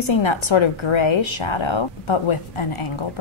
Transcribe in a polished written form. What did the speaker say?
Using that sort of gray shadow, but with an angle.